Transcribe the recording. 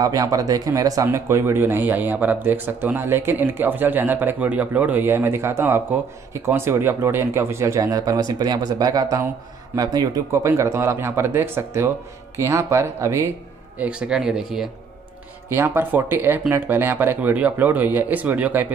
आप यहाँ पर देखें मेरे सामने कोई वीडियो नहीं आई, यहाँ पर आप देख सकते हो ना। लेकिन इनके ऑफिशियल चैनल पर एक वीडियो अपलोड हुई है। मैं दिखाता हूँ आपको कि कौन सी वीडियो अपलोड है इनके ऑफिशियल चैनल पर। मैं सिंपल यहाँ पर से बैक आता हूँ, मैं अपने यूट्यूब को ओपन करता हूँ और आप यहाँ पर देख सकते हो कि यहाँ पर अभी एक सेकेंड, ये देखिए कि यहाँ पर 48 मिनट पहले यहाँ पर एक वीडियो अपलोड हुई है। इस वीडियो का।